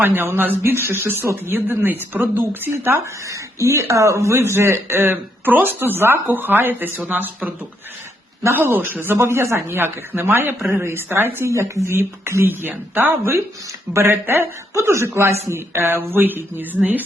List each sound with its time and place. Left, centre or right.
0.0 s speech: right
3.2 s speech: right
8.6 s speech: right
11.5 s speech: right
11.9 s speech: right
12.5 s speech: right
14.7 s speech: right
15.7 s speech: right